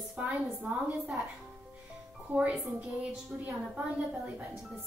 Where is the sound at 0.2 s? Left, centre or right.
Right.